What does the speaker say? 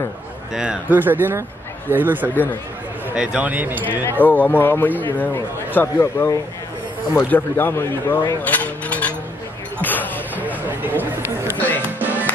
Damn. He looks like dinner? Yeah, he looks like dinner. Hey, don't eat me, dude. Oh, I'm gonna eat you, man. I'm gonna chop you up, bro. I'm gonna Jeffrey Dahmer you, bro.